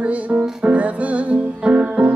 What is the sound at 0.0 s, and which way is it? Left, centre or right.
Speech, right.